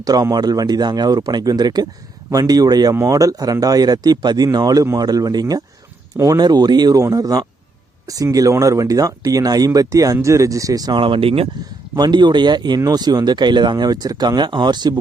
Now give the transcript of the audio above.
Model வண்டி தாங்க விற்பனைக்கு வந்திருக்கு. வண்டியுடைய மாடல் 2014 மாடல் வண்டிங்க. ஓனர் ஒரே ஒரு ஓனர் தான், சிங்கிள் ஓனர் வண்டி தான். TN 55 registration ஆன வண்டிங்க. வண்டியுடைய என்ஓசி வந்து கையில் தாங்க வச்சுருக்காங்க. ஆர்சி.